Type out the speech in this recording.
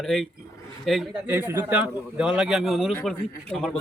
এই সুযোগটা দেওয়ার লাগে আমি অনুরোধ করছি আমার।